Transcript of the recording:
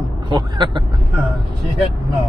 Shit, no.